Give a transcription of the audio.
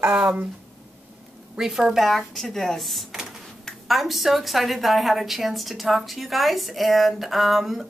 refer back to this. I'm so excited that I had a chance to talk to you guys, and